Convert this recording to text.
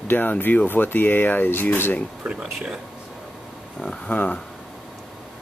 Down view of what the AI is using. Pretty much, yeah. Uh-huh.